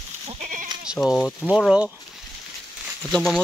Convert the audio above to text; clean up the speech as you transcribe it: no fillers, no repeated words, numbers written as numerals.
So tomorrow atong.